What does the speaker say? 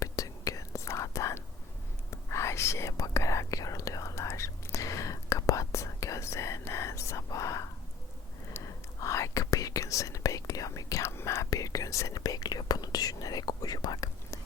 Bütün gün zaten her şeye bakarak yoruluyorlar. Kapat gözlerini, sabah harika bir gün seni bekliyor, mükemmel bir gün seni bekliyor. Bunu düşünerek uyu bak.